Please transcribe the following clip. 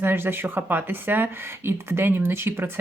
Знаєш, за що хапатися, і вдень, і вночі про це.